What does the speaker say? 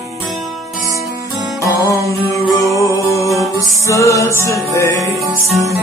On the road with such a haste.